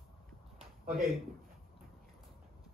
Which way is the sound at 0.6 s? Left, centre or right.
Right.